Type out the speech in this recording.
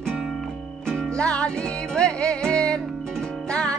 La libertad.